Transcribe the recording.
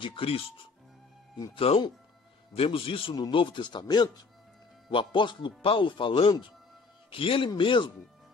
De Cristo. Então, vemos isso no Novo Testamento, o apóstolo Paulo falando que ele mesmo